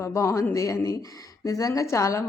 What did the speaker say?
బాగుంది అని. నిజంగా చాలా.